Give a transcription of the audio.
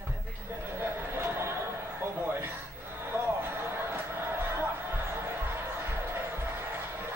I've ever done. Oh boy. Oh.